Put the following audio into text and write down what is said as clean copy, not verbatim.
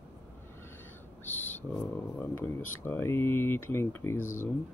So I'm going to slightly increase zoom.